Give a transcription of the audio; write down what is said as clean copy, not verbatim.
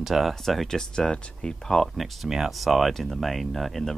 so he parked next to me outside in the main in the